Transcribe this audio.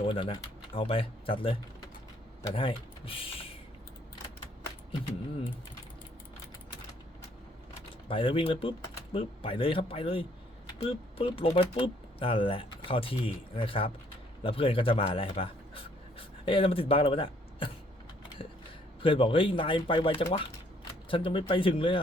นอ่ะนะเอาไปจัดเลย จัดให้ อื้อหือ ไปเลยวิ่งเลยปุ๊บปุ๊บไปเลยครับไปเลย ปุ๊บปุ๊บลงไปปุ๊บนั่นแหละเข้าที่นะครับ แล้วเพื่อนก็จะมาแล้วเห็นปะ เฮ้ยอะไรมันติดบั๊กแล้ววะเนี่ย เพื่อนบอกเฮ้ยนายไปไวจังวะ ฉันจะไม่ไปถึงเลยอะ